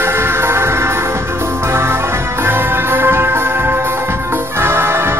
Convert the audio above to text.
(no speech)